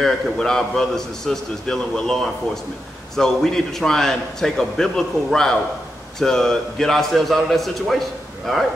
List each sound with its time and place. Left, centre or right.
0.0 s a man's voice: centre